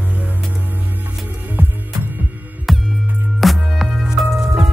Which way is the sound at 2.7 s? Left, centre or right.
Centre.